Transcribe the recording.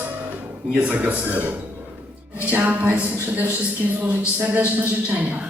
Nie zagasnęło. Chciałam Państwu przede wszystkim złożyć serdeczne życzenia.